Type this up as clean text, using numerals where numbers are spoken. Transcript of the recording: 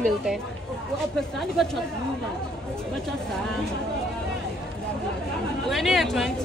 मिलते हैं।